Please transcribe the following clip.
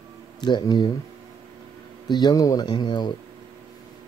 That new. The younger one I hang out with.